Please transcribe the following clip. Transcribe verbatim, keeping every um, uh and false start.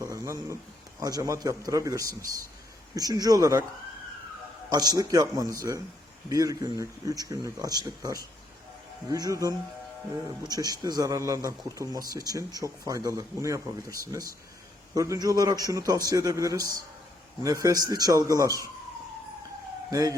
Hacamat yaptırabilirsiniz. Üçüncü olarak açlık yapmanızı, bir günlük, üç günlük açlıklar vücudun bu çeşitli zararlardan kurtulması için çok faydalı. Bunu yapabilirsiniz. Dördüncü olarak şunu tavsiye edebiliriz. Nefesli çalgılar. Ne?